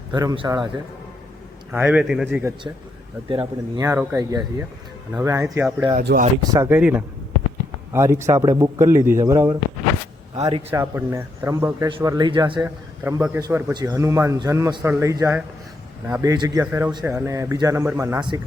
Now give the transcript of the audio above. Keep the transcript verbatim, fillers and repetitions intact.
ધર્મશાળા છે, હાઈવેથી નજીક જ છે. અત્યારે આપણે ત્યાં રોકાઈ ગયા છીએ અને હવે અહીંથી આપણે આ જો આ રિક્ષા કરીને, આ રિક્ષા આપણે બુક કરી લીધી છે, બરાબર. આ રિક્ષા આપણને ત્રંબકેશ્વર લઈ જશે, ત્રંબકેશ્વર પછી હનુમાન જન્મસ્થળ લઈ જાય અને આ બે જગ્યા ફેરવશે અને બીજા નંબરમાં નાસિક.